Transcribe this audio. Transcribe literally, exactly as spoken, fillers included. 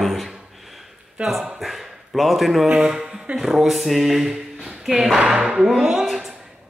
Da. Blanc de Noir, Rosé. Genau. Äh, und, und